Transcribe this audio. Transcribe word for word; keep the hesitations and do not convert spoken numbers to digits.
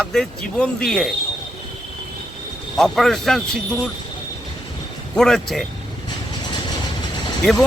তাদের জীবন দিয়ে অপারেশন সিঁদুর করেছে এবং।